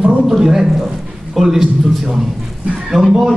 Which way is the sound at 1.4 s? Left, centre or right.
Centre.